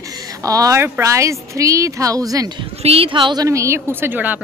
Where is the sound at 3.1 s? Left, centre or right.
Right.